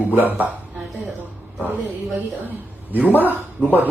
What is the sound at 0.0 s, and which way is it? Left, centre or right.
Speech, right.